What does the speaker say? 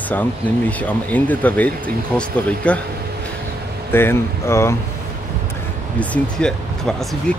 Nämlich am Ende der Welt in Costa Rica, denn wir sind hier quasi.